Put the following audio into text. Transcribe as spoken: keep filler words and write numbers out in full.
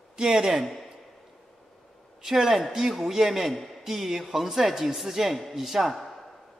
第二点，确认低弧液面低于红色警示线以下。